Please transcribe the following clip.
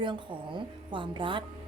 รื่องของความรัก